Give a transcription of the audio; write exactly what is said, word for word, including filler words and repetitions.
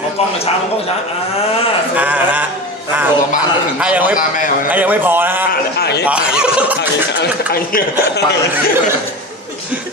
มองกล้องมาช้ามองกล้องช้าอ่า อ่าฮะอ่า ประมาณก็ถึง ถ้ายังไม่ หน้าแม่ไว้ ถ้ายังไม่พอนะฮะ อ่าอย่างนี้อ่าอย่างนี้อ่าอย่างนี้อ่าอย่างนี้